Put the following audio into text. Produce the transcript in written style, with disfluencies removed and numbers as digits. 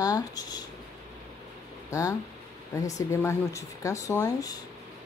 Artes, tá? Para receber mais notificações.